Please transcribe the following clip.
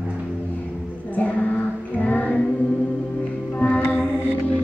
จากกัน ไป